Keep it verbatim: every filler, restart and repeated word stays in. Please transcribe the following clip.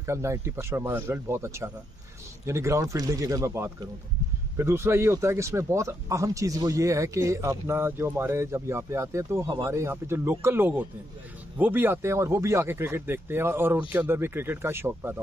ख्याल ninety percent हमारा result बहुत अच्छा रहा, यानी ग्राउंड फील्डिंग की अगर मैं बात करूँ तो। फिर दूसरा ये होता है कि इसमें बहुत अहम चीज़ वो ये है कि अपना जो हमारे जब यहाँ पे आते हैं तो हमारे यहाँ पे जो लोकल लोग होते हैं वो भी आते हैं और वो भी आके क्रिकेट देखते हैं और उनके अंदर भी क्रिकेट का शौक पैदा।